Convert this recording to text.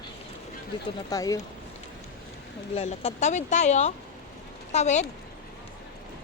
Dito na tayo. Maglalakad. Tawid tayo. Tawid.